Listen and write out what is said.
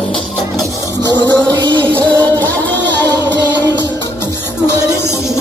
无论为何他的爱。我的心。